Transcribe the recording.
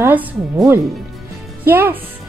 Wool. Yes,